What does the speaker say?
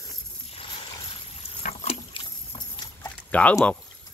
Cỡ một.